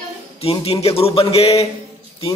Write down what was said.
तीन तीन के ग्रुप बन गए। तीन।